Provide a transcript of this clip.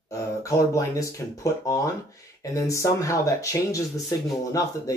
colorblindness can put on, and then somehow that changes the signal enough that they